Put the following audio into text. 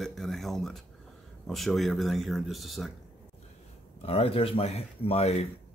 And a helmet. I'll show you everything here in just a second. All right, there's my